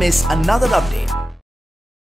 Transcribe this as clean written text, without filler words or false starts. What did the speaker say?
Miss another update.